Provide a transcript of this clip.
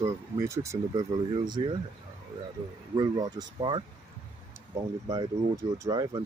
Of Matrix in the Beverly Hills here. We're at the Will Rogers Park, bounded by the Rodeo Drive and